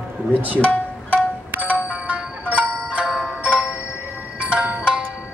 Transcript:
梅千代。